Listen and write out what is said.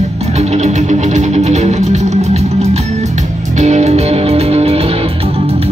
(no speech)